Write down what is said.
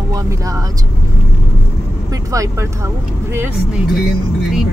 हुआ मिला आज। पिट वाइपर था वो, rare snake, green.